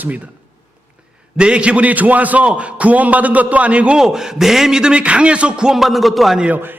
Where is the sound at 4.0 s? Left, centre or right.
Centre.